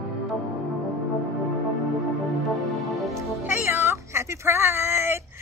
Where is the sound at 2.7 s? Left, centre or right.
Centre.